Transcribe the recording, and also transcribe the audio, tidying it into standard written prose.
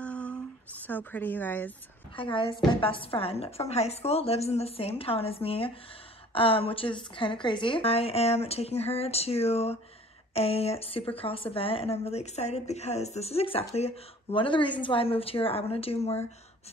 Oh, so pretty, you guys. Hi guys, my best friend from high school lives in the same town as me, which is kind of crazy. I am taking her to a Supercross event and I'm really excited because this is exactly one of the reasons why I moved here. I want to do more